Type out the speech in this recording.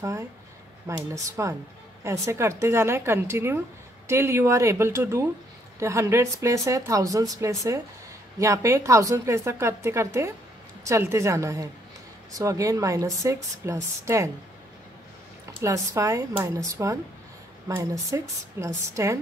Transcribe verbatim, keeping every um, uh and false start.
Five minus one, ऐसे करते जाना है continue till you are able to do. Hundreds place है, थाउजेंड्स प्लेस है, यहाँ पे थाउजेंड प्लेस तक करते करते चलते जाना है। So again minus six plus ten plus five minus one minus six plus ten.